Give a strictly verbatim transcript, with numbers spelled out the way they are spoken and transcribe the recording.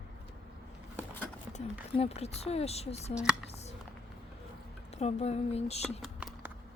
Так, не працює щось зараз. Пробуємо інший.